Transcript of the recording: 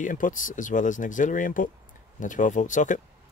Inputs as well as an auxiliary input and a 12 volt socket.